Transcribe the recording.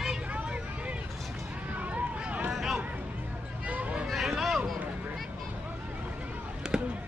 Go. Stay low.